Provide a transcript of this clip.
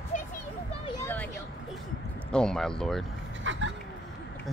Oh my lord.